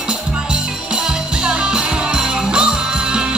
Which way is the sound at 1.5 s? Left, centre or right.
Centre.